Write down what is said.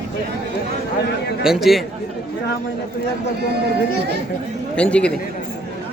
यांची? 6 महिन्यातून एक बार, दोन बार घरी. यांची किती?